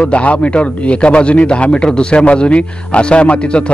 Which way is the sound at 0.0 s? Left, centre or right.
Left.